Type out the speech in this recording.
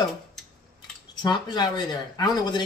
Trump is already there. I don't know whether they